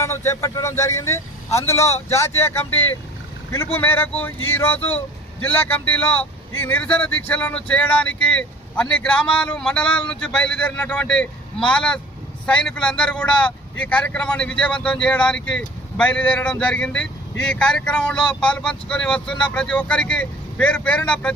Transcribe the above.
చేపట్టడం జరిగింది. అందులో జాతీయ కమిటీ పిలుపు మేరకు ఈరోజు జిల్లా కమిటీలో ఈ నిరసన దీక్షలను చేయడానికి అన్ని గ్రామాలు, మండలాల నుంచి బయలుదేరినటువంటి మాల సైనికులందరూ కూడా ఈ కార్యక్రమాన్ని విజయవంతం చేయడానికి బయలుదేరడం జరిగింది. ఈ కార్యక్రమంలో పాలుపంచుకొని వస్తున్న ప్రతి ఒక్కరికి పేరు పేరున.